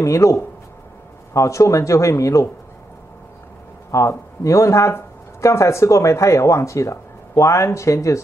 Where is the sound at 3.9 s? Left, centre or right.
Left.